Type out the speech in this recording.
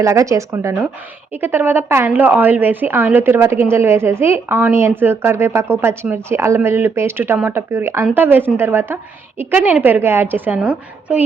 లాగా చేసుకుంటాను. ఇక తర్వాత ప్యాన్లో ఆయిల్ వేసి ఆయిల్లో తర్వాత గింజలు వేసేసి ఆనియన్స్, కరివేపాకు, పచ్చిమిర్చి, అల్లం వెల్లుల్లి పేస్ట్, టమాటా ప్యూరీ అంతా వేసిన తర్వాత ఇక్కడ నేను పెరుగు యాడ్ చేశాను. సో.